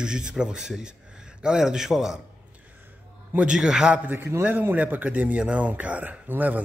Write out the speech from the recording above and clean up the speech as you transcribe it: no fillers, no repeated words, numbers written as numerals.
Jiu-Jitsu pra vocês. Galera, deixa eu falar. Uma dica rápida que não leva a mulher pra academia não, cara. Não leva.